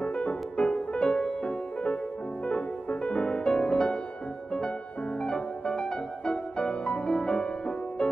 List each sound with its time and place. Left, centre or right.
0.0 s music: left
5.2 s music: left